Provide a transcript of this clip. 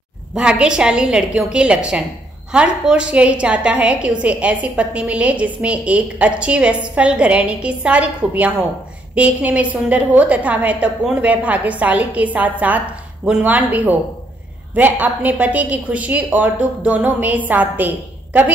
भाग्यशाली लड़कियों के लक्षण। हर पुरुष यही चाहता है कि उसे ऐसी पत्नी मिले जिसमें एक अच्छी व सफल गृहिणी की सारी खूबियां हो, देखने में सुंदर हो तथा महत्वपूर्ण व भाग्यशाली के साथ साथ गुणवान भी हो। वह अपने पति की खुशी और दुख दोनों में साथ दे, कभी।